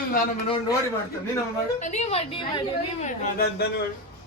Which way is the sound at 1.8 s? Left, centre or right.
Left.